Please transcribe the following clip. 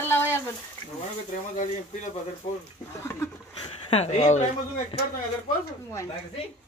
La olla, Alberto. Lo bueno que traemos a alguien pila para hacer pozos. Sí, traemos un experto en hacer pozos. Bueno. ¿Verdad que sí?